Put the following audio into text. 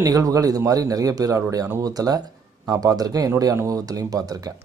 நிகழ்வுகள் இது மாதிரி நிறைய பேர் அவருடைய அனுபவத்தில் நான் பார்த்துருக்கேன், என்னுடைய அனுபவத்திலையும் பார்த்துருக்கேன்.